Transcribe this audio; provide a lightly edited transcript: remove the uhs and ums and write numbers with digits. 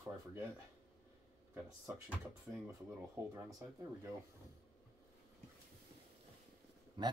Before I forget, got a suction cup thing with a little holder on the side. There we go. And that